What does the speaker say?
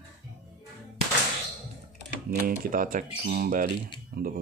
Ini kita cek kembali untuk.